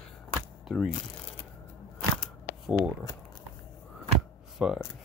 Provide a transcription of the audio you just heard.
3, 4, 5.